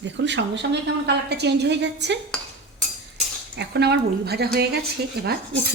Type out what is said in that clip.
দেখুন সঙ্গে সঙ্গে কেমন কালারটা চেঞ্জ হয়ে যাচ্ছে। এখন আমার বড়ি ভাজা হয়ে গেছে, এবার উঠে।